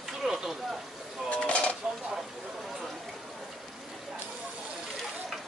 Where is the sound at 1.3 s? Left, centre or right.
Left.